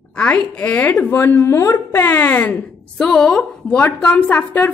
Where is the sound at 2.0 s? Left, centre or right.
Left.